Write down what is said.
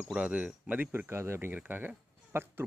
கூடாது, மதிப்பு இருக்காது அப்படிங்கிறதுக்காக 10.